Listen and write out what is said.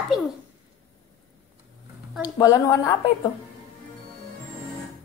Apa ini? Balon warna apa itu?